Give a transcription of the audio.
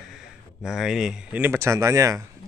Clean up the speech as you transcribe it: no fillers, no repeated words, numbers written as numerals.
Nah, ini pejantannya.